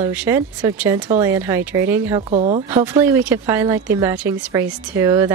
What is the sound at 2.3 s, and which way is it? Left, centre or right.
Speech, right.